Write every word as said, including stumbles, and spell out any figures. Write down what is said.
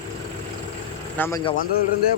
நம்ம இங்கே வந்ததுலேருந்தே.